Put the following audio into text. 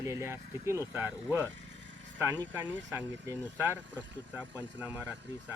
झालेल्या स्थितीनुसार व स्थानिकांनी सांगितलेनुसार प्रस्तुतचा पंचनामा रात्री.